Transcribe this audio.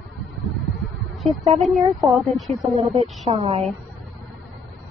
She's 7 years old and she's a little bit shy.